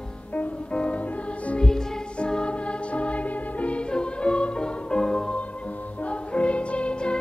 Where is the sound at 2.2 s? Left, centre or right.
Left.